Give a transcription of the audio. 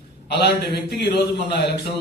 అలాంటి వ్యక్తికి ఈ రోజు మొన్న ఎలక్షన్.